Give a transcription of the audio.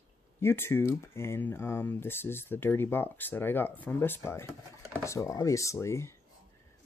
YouTube, and this is the dirty box that I got from Best Buy. So obviously,